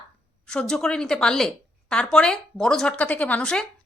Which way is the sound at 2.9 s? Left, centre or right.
Left.